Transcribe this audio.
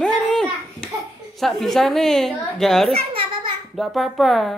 Sak bisa nih, nggak harus. Nggak apa-apa. Nggak apa-apa.